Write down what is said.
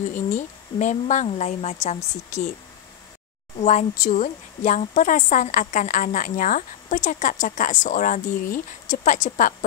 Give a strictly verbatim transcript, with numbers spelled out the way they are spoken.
Ini memang lain macam sikit. Wan Chun yang perasan akan anaknya bercakap-cakap seorang diri cepat-cepat.